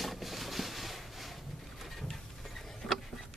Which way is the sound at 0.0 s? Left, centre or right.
Centre.